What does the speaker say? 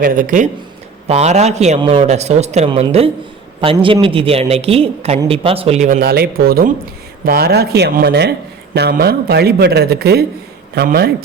ஆகிறதுக்கு வாராகி அம்மனோட ஸ்தோத்திரம் பஞ்சமி திதி அன்னைக்கு கண்டிப்பாக சொல்லி வந்தாலே போதும். வாராகி அம்மனை நாம் வழிபடுறதுக்கு நாம்.